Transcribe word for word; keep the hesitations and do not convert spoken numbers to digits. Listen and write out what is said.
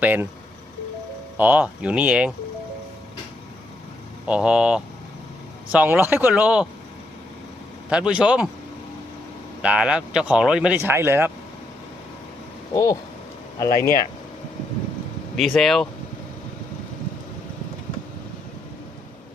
เป็น อ๋อ อยู่นี่เอง โอ้โห สองร้อยกว่าโล ท่านผู้ชม ตายแล้วเจ้าของรถยังไม่ได้ใช้เลยครับ โอ้ อะไรเนี่ย ดีเซล